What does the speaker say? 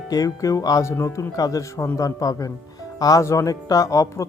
কেউ কেউ আজ নতুন কাজের সন্ধান পাবেন। আজ অনেকটা।